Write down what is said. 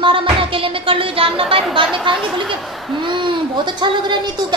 तुम्हारा मन अकेले में कर लो, जान ना पाए, फिर बाद में खाएंगे बोलेंगे बहुत अच्छा लग रहा है नीतू।